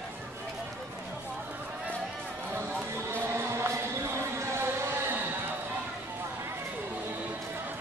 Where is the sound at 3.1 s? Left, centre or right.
Right.